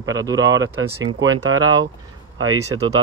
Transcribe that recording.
Temperatura ahora está en 50 grados. Ahí dice total.